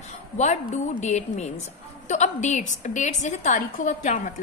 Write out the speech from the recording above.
What do date means? तो अब dates जैसे तारीखों का क्या मतलब।